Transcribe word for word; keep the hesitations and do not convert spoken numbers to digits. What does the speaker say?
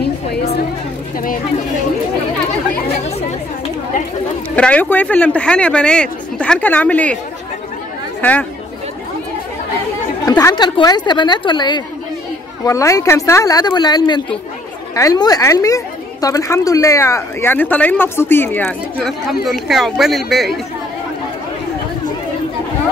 كويسة. تمام. رأيكم إيه في الامتحان يا بنات؟ الامتحان كان عامل إيه؟ ها؟ الامتحان كان كويس يا بنات ولا إيه؟ والله كان سهل. أدب ولا علمي انتوا؟ علمي علمي؟ طب الحمد لله، يعني طالعين مبسوطين يعني. الحمد لله، عقبال الباقي.